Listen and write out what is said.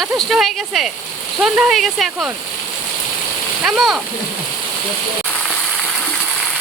যথেষ্ট হয়ে গেছে, সন্ধ্যা হয়ে গেছে এখন। নামো।